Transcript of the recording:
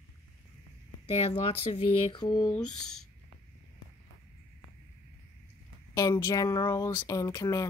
They had lots of vehicles and generals and commanders.